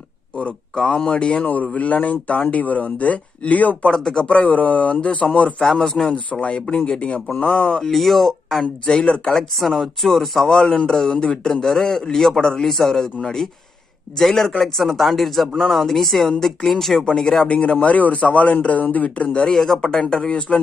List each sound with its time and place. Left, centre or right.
0.4 s speech: left
1.4 s speech: left
4.0 s speech: left
4.3 s speech: left
5.6 s a man's voice: centre
6.4 s speech: left
7.3 s speech: left
7.8 s speech: centre
8.8 s speech: left
9.6 s speech: centre
10.5 s a man's voice: centre
17.0 s a man's voice: centre
17.5 s speech: left
19.4 s a man's voice: centre